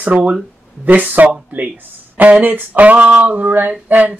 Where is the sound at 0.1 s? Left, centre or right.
Right.